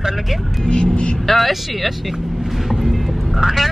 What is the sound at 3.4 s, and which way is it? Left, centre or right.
Speech, centre.